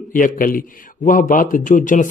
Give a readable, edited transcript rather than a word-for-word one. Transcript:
या कली, वह बात जो जन।